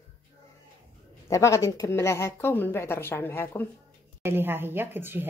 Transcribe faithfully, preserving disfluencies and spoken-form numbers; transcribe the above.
دابا غادي نكملها هكا ومن بعد نرجع معاكم. عليها هي كتجي.